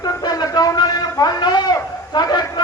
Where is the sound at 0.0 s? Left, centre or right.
Left.